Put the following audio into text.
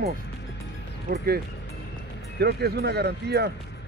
Porque creo que es una garantía.